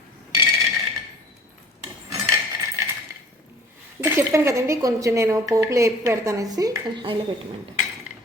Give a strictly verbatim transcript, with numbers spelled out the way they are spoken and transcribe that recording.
అంటే చెప్పాను కదండి, కొంచెం నేను పోపులు వేపి పెడతానేసి ఆయిల్లో పెట్టమంట.